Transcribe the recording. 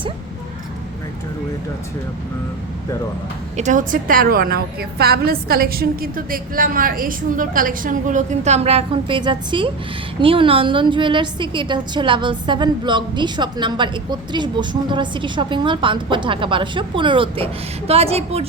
এটার ওয়েট আছে আপনার 13 আনা। এটা হচ্ছে 13 আনা। ওকে, ফ্যাবুলাস কালেকশন কিন্তু দেখলাম। আর এই সুন্দর কালেকশনগুলো কিন্তু আমরা এখন পেয়ে যাচ্ছি নিউ নন্দন জুয়েলার্স থেকে। এটা হচ্ছে level 7, block D, shop number 31, Bashundhara city shopping mall, Panthapath, Dhaka 1215-তে। তো আজ এই পর্যন্ত।